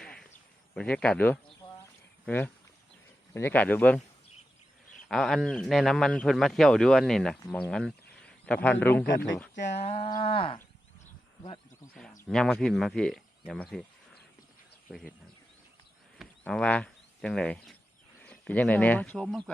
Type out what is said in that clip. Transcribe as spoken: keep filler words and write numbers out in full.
บรรยากาศดู เออ บรรยากาศดูเบิ้ง เอาอันแนะนำมันเพิ่นมาเที่ยวดูอันนี้นะหมองอัน สะพานรุ้งทุ่งสว่าง จ้า วัดทุ่งสว่าง ย่างมาพี่มาพี่ย่างมาพี่ ไปเห็น เอาว่าจังได เป็นจังไดเนี่ย มาชมมัน